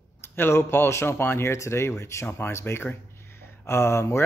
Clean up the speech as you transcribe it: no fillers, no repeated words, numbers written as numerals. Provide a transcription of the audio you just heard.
Hello, Paul Champine here today with Champine's Bakery. We're